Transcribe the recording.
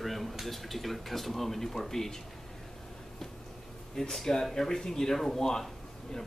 Room of this particular custom home in Newport Beach. It's got everything you'd ever want in a